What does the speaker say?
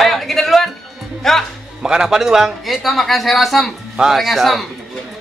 Ayo kita duluan. Ya. Makan apa itu, Bang? Kita makan sayur asam, goreng asam.